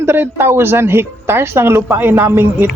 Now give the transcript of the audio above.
100,000 hectares ng lupain naming ito.